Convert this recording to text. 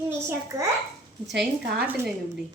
நிஷாக்கு. Chain காட்டுங்க இங்க இப்படி.